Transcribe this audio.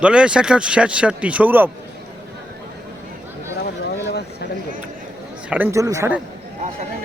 দলের শেষ শটটি সৌরভ। সাড়েন চলবে, সাড়েন।